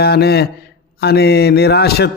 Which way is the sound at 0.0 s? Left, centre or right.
Left.